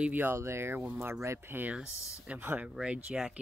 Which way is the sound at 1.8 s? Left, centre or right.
Centre.